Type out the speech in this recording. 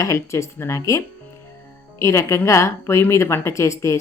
Help చేస్తుంది నాకు. ఈ రకంగా పొయ్యి మీద వంట చేస్తే.